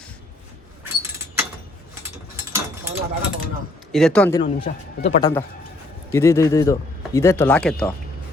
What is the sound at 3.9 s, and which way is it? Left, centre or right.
Speech, centre.